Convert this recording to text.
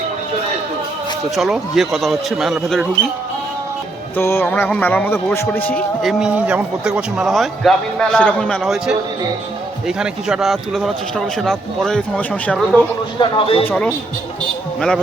তো চলো গিয়ে কথা হচ্ছে, মেলার ভেতরে ঢুকি। তো আমরা এখন মেলার মধ্যে প্রবেশ করেছি। এমনি যেমন প্রত্যেক বছর মেলা হয় সেরকমই মেলা হয়েছে। এইখানে কিছু একটা তুলে ধরার চেষ্টা করি, সেটা পরে তোমাদের সঙ্গে শেয়ার করবো। তো চলো মেলার।